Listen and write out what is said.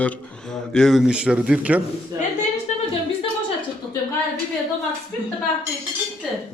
Evin işleri derken. Ben de enişteme diyorum biz de boşa çıktık diyorum. Gayrı biber domates bitti, bahçe işi bitti.